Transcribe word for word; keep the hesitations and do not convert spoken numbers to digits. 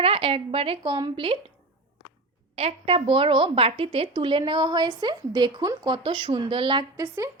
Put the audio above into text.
একবারে কমপ্লিট। একটা বড় বাটিতে তুলে নেওয়া হয়েছে। দেখুন কত সুন্দর লাগতেছে।